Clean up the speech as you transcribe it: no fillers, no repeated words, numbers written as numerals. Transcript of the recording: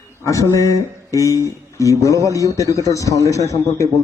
আসলে এই global youth educators foundation সম্পর্কে।